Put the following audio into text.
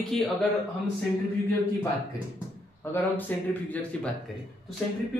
देखिए अगर हम सेंट्रीफ्यूजल की बात करें, अगर हम सेंट्रीफ्यूजल की बात करें तो सेंट्रीफ्यूजल।